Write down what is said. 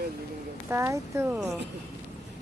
তাই তো।